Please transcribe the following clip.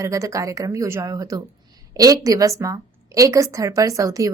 અંતર્ગત કાર્યક્રમ યોજાયો હતો. એક દિવસમાં એક સ્થળ પર સૌથી